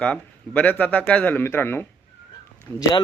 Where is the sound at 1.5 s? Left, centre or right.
Left.